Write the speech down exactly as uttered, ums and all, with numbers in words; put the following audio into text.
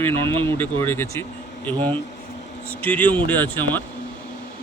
আমি নর্মাল মোডে করে রেখেছি এবং স্টিরিও মোডে আছে আমার।